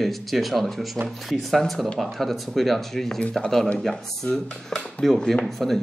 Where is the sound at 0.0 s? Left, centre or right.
Centre.